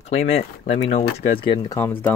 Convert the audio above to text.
Claim it. Let me know what you guys get in the comments down.